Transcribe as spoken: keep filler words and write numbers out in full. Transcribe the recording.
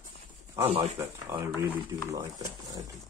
I like that. I really do like that. I do.